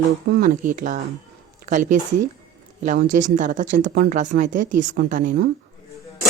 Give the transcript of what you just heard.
లోపు మనకి ఇట్లా కలిపేసి ఇలా ఉంచేసిన తర్వాత చింతపండు రసం అయితే తీసుకుంటాను నేను.